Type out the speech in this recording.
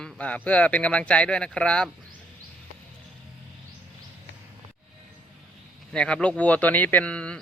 เพื่อเป็นกำลังใจด้วยนะครับ เนี่ยครับลูกวัวตัวนี้เป็น